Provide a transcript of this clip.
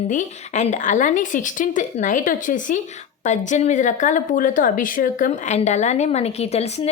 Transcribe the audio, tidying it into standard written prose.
And అలానే 16th night వచ్చేసి 18 రకాల పూలతో అభిషేకం. అండ్ అలానే మనకి తెలిసిందే.